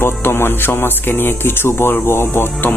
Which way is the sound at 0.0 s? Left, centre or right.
Left.